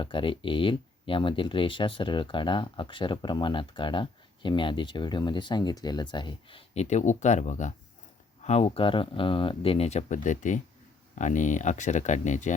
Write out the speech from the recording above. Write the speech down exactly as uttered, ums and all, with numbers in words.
प्रकारे येईल. यामधील रेषा सरळ काढा, अक्षर प्रमाणात काढा, हे मी आधीच्या व्हिडिओमध्ये सांगितलेलंच आहे. इथे उकार बघा, हा उकार देण्याच्या पद्धती आणि अक्षर काढण्याची.